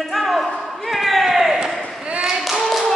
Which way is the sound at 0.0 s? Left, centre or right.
Centre.